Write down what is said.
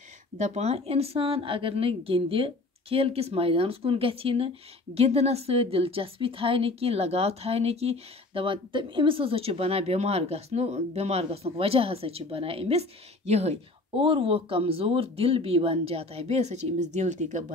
دَپان، اِنسان اگر نہٕ گِنٛدِ، کھیل کِس میدانَس کُن گژھِ نہٕ، گِنٛدنَس سۭتۍ دِلچسپی تھایہِ نہٕ کینٛہہ، لگاو تھایہِ نہٕ کینٛہہ، دَپان، أمِس ہسا چھُ بَنان بٮ۪مار گژھنُک وجہ ہسا چھِ بَنان أمِس یِہوٚے۔ اور وہ کمزور دل بھی بن جاتا ہے، بیٚیہِ ہسا چھِ أمِس دِل تہِ۔